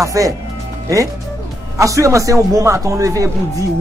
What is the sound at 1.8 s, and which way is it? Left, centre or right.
A man's voice, right.